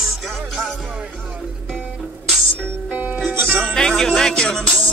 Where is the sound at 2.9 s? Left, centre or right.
Right.